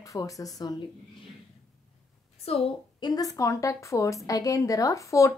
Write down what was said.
Forces only. So in this contact force, again there are four